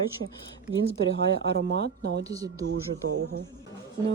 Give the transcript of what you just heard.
Речі, він зберігає аромат на одязі дуже довго.